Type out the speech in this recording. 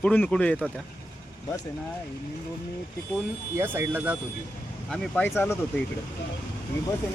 कुठून कुठे येत होत्या? बस आहे ना, ही मेन रोडनी तिकून या साईडला जात होती. आम्ही पायी चालत होतो इकडं. ही बस आहे ना.